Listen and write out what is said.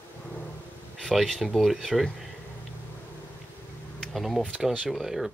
Faced and bored it through. And I'm off to go and see what that air.